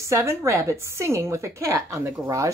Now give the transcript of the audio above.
Seven rabbits singing with a cat on the garage.